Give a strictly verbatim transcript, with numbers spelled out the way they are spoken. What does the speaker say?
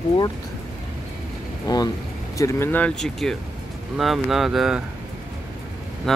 Порт. Он терминальчики. Нам надо.